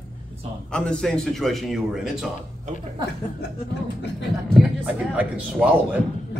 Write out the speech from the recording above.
It's on. I'm in the same situation you were in. It's on. Okay. I can swallow it.